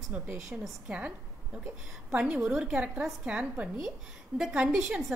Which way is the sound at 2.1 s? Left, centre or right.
Centre.